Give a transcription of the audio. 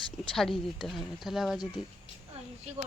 ছাড়িয়ে দিতে হবে, তাহলে আবার যদি।